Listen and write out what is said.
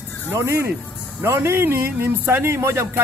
Nonini. Nonini ni msanii mmoja mkali.